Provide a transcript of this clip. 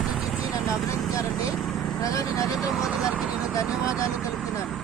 నన్ను అభినందించారండి. ప్రధాని నరేంద్ర మోదీ గారికి నేను ధన్యవాదాలు తెలుపుతున్నాను.